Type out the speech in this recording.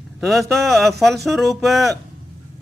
तो दोस्तों फलस्वरूप।